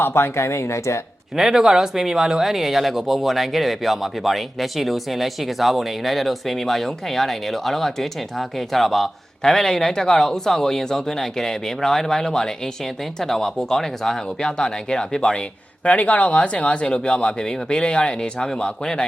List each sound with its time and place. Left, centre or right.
0.0 s speech: left
1.4 s speech: centre
15.8 s speech: left
16.8 s speech: left